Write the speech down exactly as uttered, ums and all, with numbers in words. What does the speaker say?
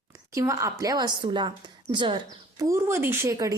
किंवा आपल्या वास्तूला जर पूर्व दिशेकडील.